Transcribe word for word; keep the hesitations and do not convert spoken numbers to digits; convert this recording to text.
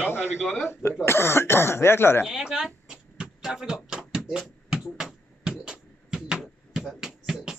Ja, er vi klare? Vi er klare. Vi er klare. Jeg er klar. Klar for å gå. En, to, tre, fire, fem, seks.